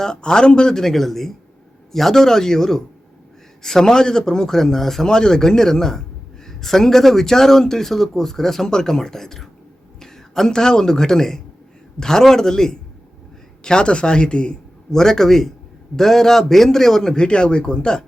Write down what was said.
ಆರಂಭದ ದಿನಗಳಲ್ಲಿ ಯಾದವರಾಜಿಯವರು ಸಮಾಜದ ಪ್ರಮುಖರನ್ನು, ಸಮಾಜದ ಗಣ್ಯರನ್ನು ಸಂಘದ ವಿಚಾರವನ್ನು ತಿಳಿಸೋದಕ್ಕೋಸ್ಕರ ಸಂಪರ್ಕ ಮಾಡ್ತಾಯಿದ್ರು. ಅಂತಹ ಒಂದು ಘಟನೆ ಧಾರವಾಡದಲ್ಲಿ ಖ್ಯಾತ ಸಾಹಿತಿ ವರಕವಿ ದ.ರಾ. ಬೇಂದ್ರೆಯವರನ್ನ ಭೇಟಿಯಾಗಬೇಕು ಅಂತ.